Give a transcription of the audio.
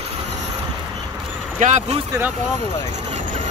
Got boosted up all the way.